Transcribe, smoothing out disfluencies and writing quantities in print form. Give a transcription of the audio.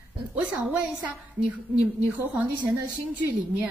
我想问一下，你和黄立贤的新剧里面。